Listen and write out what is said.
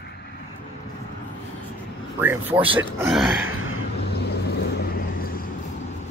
Reinforce it.